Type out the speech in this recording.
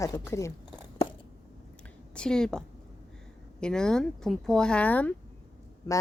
크림 7번. 얘는 분포함.